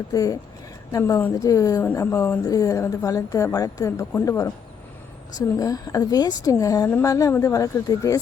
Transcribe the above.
நம்ம வந்து அதை வந்து வளர்த்து வளர்த்து நம்ம கொண்டு வரோம் சொல்லுங்கள். அது வேஸ்ட்டுங்க. அந்த மாதிரிலாம் வந்து வளர்க்குறது வேஸ்ட்.